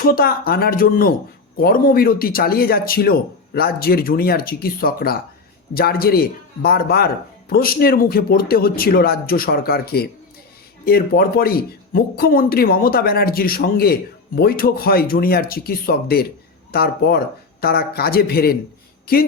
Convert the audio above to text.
স্বচ্ছতা আনার জন্য কর্মবিরতি চালিয়ে যাচ্ছিল রাজ্যের জুনিয়র চিকিৎসকরা, যার জেরে বারবার প্রশ্নের মুখে পড়তে হচ্ছিল রাজ্য সরকারকে। এর পরপরই মুখ্যমন্ত্রী মমতা ব্যানার্জির সঙ্গে বৈঠক হয় জুনিয়র চিকিৎসকদের। তারপর তারা কাজে ফেরেন। কিন্তু।